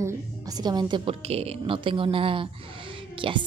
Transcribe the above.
Básicamente porque no tengo nada que hacer.